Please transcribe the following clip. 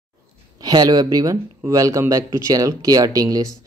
Hello everyone, welcome back to channel KRT English.